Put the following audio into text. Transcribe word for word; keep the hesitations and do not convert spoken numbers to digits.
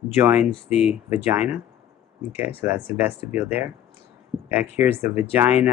joins the vagina. Okay, so that's the vestibule there. Back here's the vagina.